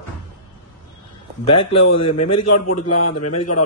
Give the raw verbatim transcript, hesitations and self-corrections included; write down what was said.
பேக்ல ஒரு memory card போட்டுக்கலாம். அந்த மெமரி கார்டு.